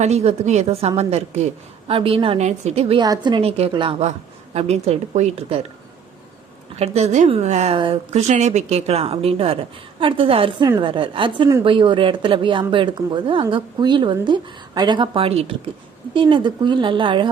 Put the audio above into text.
கலியுகத்துக்கும் ஏதோ சம்பந்தம் இருக்குது அப்படின்னு அவர் நினச்சிட்டு போய் அர்ஜுனனே கேட்கலாம் வா அப்படின்னு சொல்லிட்டு போயிட்டுருக்காரு. அடுத்தது கிருஷ்ணனே போய் கேட்கலாம் அப்படின்ட்டு வர்றார். அடுத்தது அர்ஜுனன் வர்றார். அர்ஜுனன் போய் ஒரு இடத்துல போய் அம்பை எடுக்கும்போது அங்கே குயில் வந்து அழகாக பாடிட்டு இருக்கு. இது என்னது குயில் நல்லா அழகாக